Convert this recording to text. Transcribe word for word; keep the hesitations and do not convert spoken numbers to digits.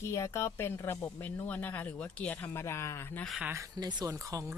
กียร์ก็เป็นระบบ manual นะคะ หรือว่าเกียร์ธรรมดานะคะ ในส่วนของ